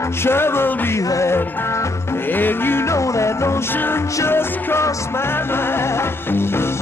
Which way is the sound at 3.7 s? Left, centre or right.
Left.